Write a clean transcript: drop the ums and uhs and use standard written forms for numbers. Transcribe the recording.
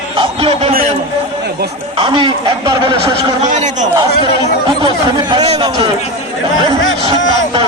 আপনিও বলবেন, আমি একবার বলে শেষ করবো। আজকের এই দ্বিতীয় সেমিফাইনাল ম্যাচে রেফারির সিদ্ধান্ত।